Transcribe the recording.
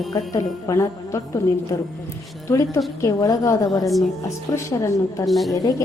ಕಟ್ಟಲು ಪಣ ತೊಟ್ಟು ನಿಂತರು. ತುಳಿತಕ್ಕೆ ಒಳಗಾದವರನ್ನು, ಅಸ್ಪೃಶ್ಯರನ್ನು ತನ್ನ ಎದೆಗೆ.